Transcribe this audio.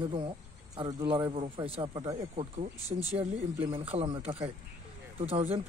दङ आरो दुलाराय बर' फरायसा आफादा एकर्डखौ सिनसियारलि इमप्लिमेन्ट खालामनो थाखाय 2000।